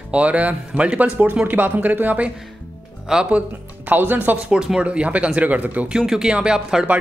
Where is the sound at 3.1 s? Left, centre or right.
Centre.